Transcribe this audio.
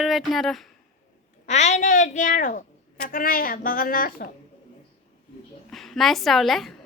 పెట్టినారు? ఆయనే పెట్టినాడు, పక్కనయ్య భగందాసు. నైస్ రావులే.